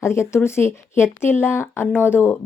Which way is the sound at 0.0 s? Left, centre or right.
Left.